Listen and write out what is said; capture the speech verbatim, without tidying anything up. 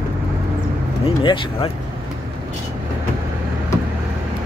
Nem mexe, caralho.